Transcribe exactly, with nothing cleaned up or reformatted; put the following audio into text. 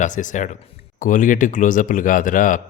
రాసేశాడు. Colgate క్లోజప్లు కాదురా.